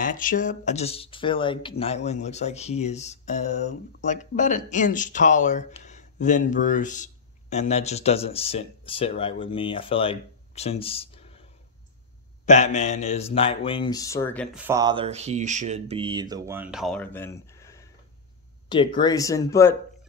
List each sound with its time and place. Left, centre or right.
0.0 s speech: left
12.4 s speech: left